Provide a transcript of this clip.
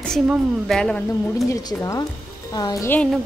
Maximum வேலை வந்து முடிஞ்சிருச்சு தான். ஏன் இன்னும்